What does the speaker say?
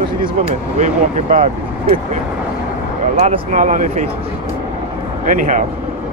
Especially these women, way walking by me. A lot of smile on their faces. Anyhow.